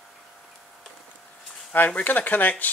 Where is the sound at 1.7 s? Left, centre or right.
Left.